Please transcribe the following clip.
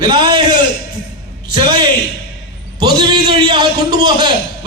விநாயகர் சிலையை பொது வீதி வழியாக கொண்டு போக.